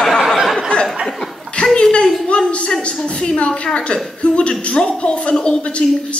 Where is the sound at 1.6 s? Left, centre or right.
Left.